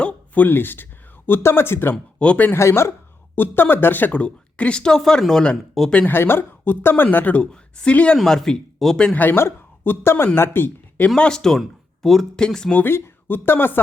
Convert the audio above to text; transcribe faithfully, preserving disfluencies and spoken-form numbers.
Full list. ఉత్తమ చిత్రం Oppenheimer. ఉత్తమ దర్శకుడు క్రిస్టోఫర్ నోలన్, ఓపెన్హైమర్. ఉత్తమ నటుడు సిలియన్ మర్ఫీ, ఓపెన్హైమర్. ఉత్తమ నటి ఎమ్మా stone, poor things movie. ఉత్తమ.